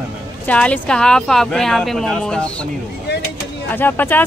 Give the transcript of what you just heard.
40 का हाफ आपको यहाँ पे मोमोज। पनीर होगा। अच्छा, 50।